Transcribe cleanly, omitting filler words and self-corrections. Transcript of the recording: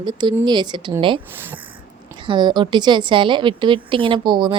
തുന്നി വെച്ചിട്ടുണ്ട്. അത് ഒട്ടിച്ച് വെച്ചാൽ വിട്ട് വിട്ടിങ്ങനെ പോകുന്ന.